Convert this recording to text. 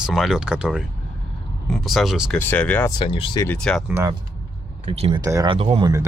Самолет, который, ну, пассажирская вся авиация, они же все летят над какими-то аэродромами.